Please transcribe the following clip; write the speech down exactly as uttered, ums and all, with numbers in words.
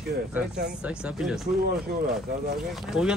Kerak. sakson. sakson plyus. Ko'rib olishaveradi, Sardarbek. Qo'ygan.